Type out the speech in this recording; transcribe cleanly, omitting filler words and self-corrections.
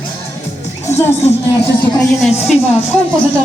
Заслужений артист України, співак, композитор.